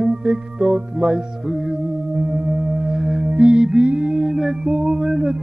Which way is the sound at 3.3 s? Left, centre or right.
Right.